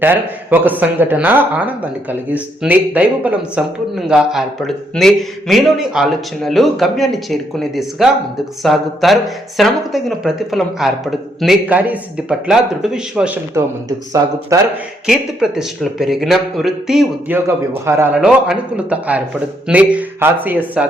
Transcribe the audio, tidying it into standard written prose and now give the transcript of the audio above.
ఒక సంఘటన ఆనందాన్ని కలిగిస్తుంది. దైవబలం సంపూర్ణంగా ఏర్పడుతుంది. మీలోని ఆలోచనలు గమ్యాన్ని చేరుకునే దిశగా ముందుకు సాగుతారు. శ్రమకు తగిన ప్రతిఫలం ఏర్పడుతుంది. కార్యసిద్ధి పట్ల దృఢ విశ్వాసంతో ముందుకు సాగుతారు. కీర్తి ప్రతిష్టలు పెరిగిన వృత్తి ఉద్యోగ వ్యవహారాలలో అనుకూలత ఏర్పడుతుంది. ఆశయ.